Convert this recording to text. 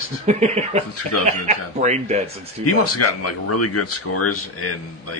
Since 2010. Brain dead since 2010. He must have gotten like really good scores in like